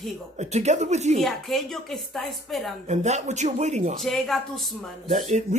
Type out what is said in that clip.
Together with you. Y aquello que está esperando. And that which you're waiting on. Llega a tus manos. That it